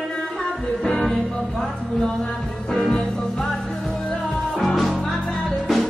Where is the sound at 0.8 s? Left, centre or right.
Centre.